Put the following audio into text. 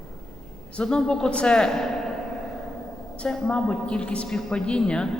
З одного боку, це, мабуть, тільки співпадіння.